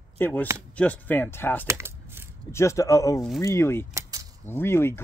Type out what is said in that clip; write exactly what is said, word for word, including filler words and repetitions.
It was just fantastic. Just a, a really, really